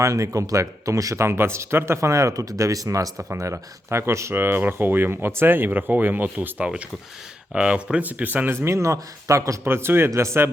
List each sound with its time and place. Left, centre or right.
0.0 s speech: right
1.2 s speech: right
3.2 s speech: right
4.4 s speech: right
7.5 s speech: centre
8.0 s speech: right
8.6 s speech: right
9.6 s speech: right